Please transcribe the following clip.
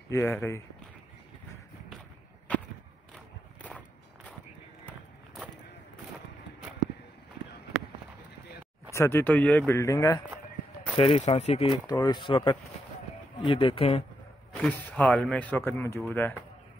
ये है रही। अच्छा जी, तो ये बिल्डिंग है शहरी सांसी की। तो इस वक्त ये देखें किस हाल में इस वक्त मौजूद है।